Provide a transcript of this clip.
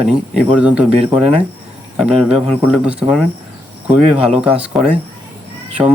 এই পর্যন্ত বের করে নেয়। আপনারা ব্যবহার করলে বুঝতে পারবেন খুবই ভালো কাজ করে।